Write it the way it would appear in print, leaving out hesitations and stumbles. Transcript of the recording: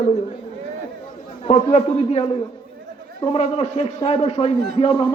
লইও, ফতুয়া তুমি দিয়া লইও। তোমরা যেন শেখ সাহেবের সৈনিক, জিয়াউর রহমান।